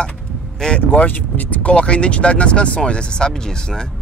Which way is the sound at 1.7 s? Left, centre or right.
Left.